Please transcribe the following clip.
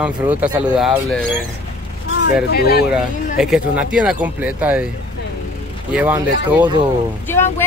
Fruta saludable, verdura. Es que es una tienda completa. Llevan de todo. Llevan.